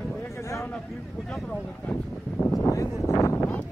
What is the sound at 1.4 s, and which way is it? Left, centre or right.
Speech, centre.